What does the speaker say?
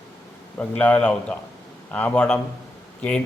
ബംഗ്ലാവിലാവുത്ത. ആ പടം.